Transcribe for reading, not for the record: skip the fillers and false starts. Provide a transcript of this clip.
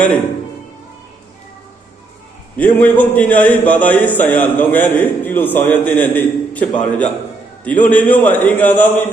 တွေမြေမွေဖုံးပညာရေးဘာသာရေးဆိုင်ရာလုပ်ငန်းတွေပြုလုပ်ဆောင်ရွက်တဲ့နေ့ဖြစ်ပါတယ်ဗျ။ဒီလိုနေမျိုးမှာအင်္ဂါသားသမီး။